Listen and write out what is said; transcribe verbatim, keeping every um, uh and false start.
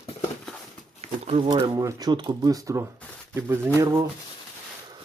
Открываем мы четко, быстро и без нервов.